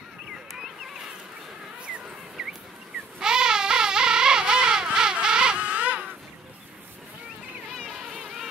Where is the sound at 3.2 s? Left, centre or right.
Centre.